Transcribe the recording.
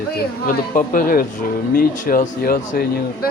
Попереджую, мій час я оцінюю.